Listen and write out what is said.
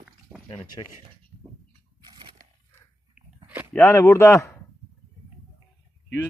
Yani çek. Yani burada.